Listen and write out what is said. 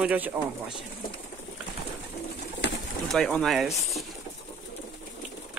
O, właśnie. Tutaj ona jest.